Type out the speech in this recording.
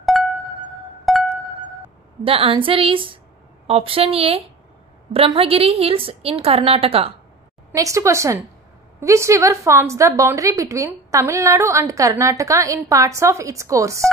The answer is option A, Brahmagiri Hills in Karnataka. Next question. Which river forms the boundary between Tamil Nadu and Karnataka in parts of its course?